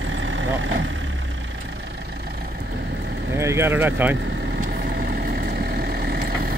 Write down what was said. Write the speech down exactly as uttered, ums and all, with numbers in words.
No. Yeah, you got her that time.